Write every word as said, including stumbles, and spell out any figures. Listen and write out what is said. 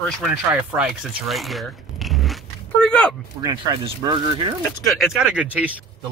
First, we're gonna try a fry because it's right here. Pretty good. We're gonna try this burger here. It's good. It's got a good taste. The